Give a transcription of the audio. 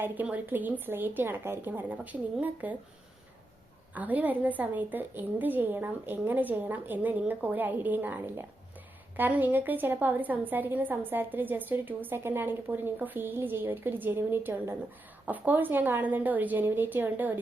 ആയിരിക്കും, ഒരു clean slate കണക്കായിരിക്കും വരുന്നത്. പക്ഷെ നിങ്ങൾക്ക് അവർ വരുന്ന സമയത്ത് എന്ത് ചെയ്യണം, എങ്ങനെ ചെയ്യണം എന്ന് നിങ്ങൾക്ക് ഒരു ഐഡിയയും കാണില്ല. കാരണം നിങ്ങൾക്ക് ചിലപ്പോൾ അവർ സംസാരിക്കുന്ന സംസാരത്തിൽ ജസ്റ്റ് ഒരു 2 സെക്കൻഡ് ആണെങ്കിൽ പോലും നിങ്ങൾക്ക് ഫീൽ ചെയ്യും അവർക്കൊരു ജെനുവിനിറ്റി ഉണ്ടെന്ന്. ഓഫ് കോഴ്സ് ഞാൻ കാണുന്നുണ്ട് ഒരു ജെനുവിനിറ്റി ഉണ്ട്, ഒരു